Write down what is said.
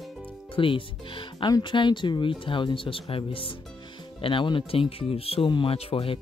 Please, I'm trying to reach 1,000 subscribers, and I want to thank you so much for helping.